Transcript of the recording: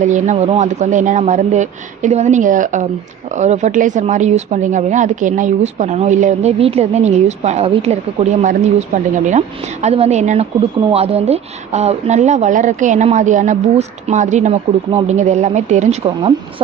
என்ன வரும், அதுக்கு வந்து என்னென்ன மருந்து, இது வந்து நீங்கள் ஒரு ஃபர்டிலைசர் மாதிரி யூஸ் பண்ணுறீங்க அப்படின்னா அதுக்கு என்ன யூஸ் பண்ணணும், இல்லை வந்து வீட்டில் இருந்தே நீங்கள் வீட்டில் இருக்கக்கூடிய மருந்து யூஸ் பண்ணுறீங்க அப்படின்னா அது வந்து என்னென்ன கொடுக்கணும், அது வந்து நல்லா வளர்றதுக்கு என்ன மாதிரியான பூஸ்ட் மாதிரி நம்ம கொடுக்கணும் அப்படிங்கிறது எல்லாமே தெரிஞ்சுக்கோங்க. ஸோ.